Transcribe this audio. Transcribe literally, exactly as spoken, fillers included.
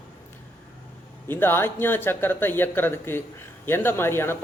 இந்த ஆக்ஞா சக்கரத்தை இயக்கிறதுக்கு எந்த மாதிரியான